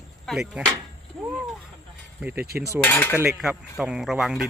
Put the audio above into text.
เหล็กนะ มีแต่ชิ้นส่วนมีแต่เหล็กครับ ต้องระวังดี